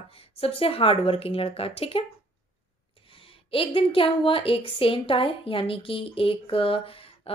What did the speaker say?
सबसे hard working लड़का, ठीक है। एक दिन क्या हुआ, एक सेंट आए, यानी कि एक